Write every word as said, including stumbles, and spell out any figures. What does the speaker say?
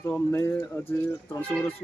તો અમને આજે ત્રણસો વર્ષ.